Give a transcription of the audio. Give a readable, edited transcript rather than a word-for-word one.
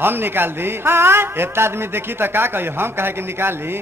हम निकाल दी? हाँ। इतना आदमी देखी तो का कही, हम कहे कि निकाली।